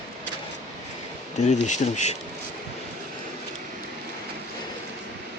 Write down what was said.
Deri değiştirmiş.